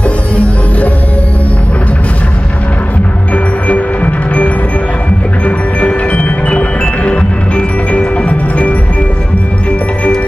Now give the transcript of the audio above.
(no speech)